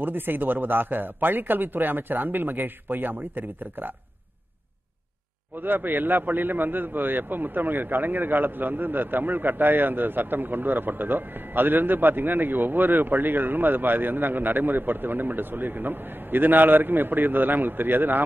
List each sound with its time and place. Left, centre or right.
0.0 s a man's voice: right
5.6 s a man's voice: right